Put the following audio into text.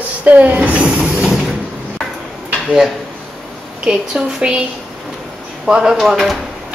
What's this? Yeah. Okay, 2 free bottled water.